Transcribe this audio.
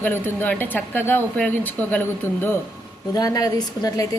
అంటే చక్కగా ఉపయోగించుకోగలుగుతుందో. ఉదాహరణగా తీసుకున్నట్లయితే.